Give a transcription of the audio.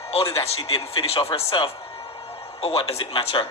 Only that she didn't finish off herself. But what does it matter?